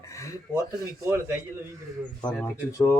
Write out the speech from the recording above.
நீ போறதுக்கு நீ போகல, கையில வீங்கிருக்கு. பாருங்க, அச்சோ.